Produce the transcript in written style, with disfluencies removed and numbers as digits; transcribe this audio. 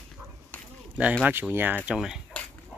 Đây bác chủ nhà trong này.